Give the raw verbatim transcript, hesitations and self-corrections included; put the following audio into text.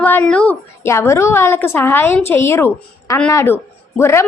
వాళ్ళు ఎవరూ వాళ్ళకి సహాయం చెయ్యరు అన్నాడు. గుర్రం.